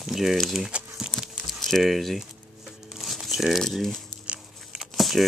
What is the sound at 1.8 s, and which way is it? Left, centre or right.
Speech, centre.